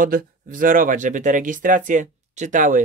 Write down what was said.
odwzorować, żeby te rejestracje czytały.